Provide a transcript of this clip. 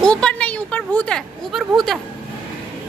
ऊपर नहीं, ऊपर भूत है, ऊपर भूत है।